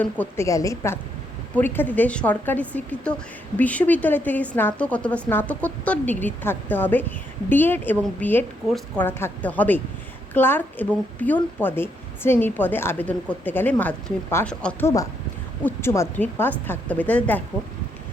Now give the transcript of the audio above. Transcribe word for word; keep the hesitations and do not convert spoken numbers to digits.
করতে গেলে পরীক্ষার্থীদের সরকারি স্বীকৃত বিশ্ববিদ্যালয় থেকে স্নাতক অথবা স্নাতকোত্তর ডিগ্রি থাকতে হবে, ডিএড এবং B Ed course করা থাকতে হবে। ক্লার্ক এবং পিয়ন পদে শ্রেণীর পদে আবেদন করতে গেলে মাধ্যমিক পাস অথবা উচ্চ মাধ্যমিক পাস থাকতে হবে। তাহলে দেখো।